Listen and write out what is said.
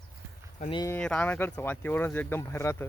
आणि रानाकडचं वातावरण एकदम भारी राहतं.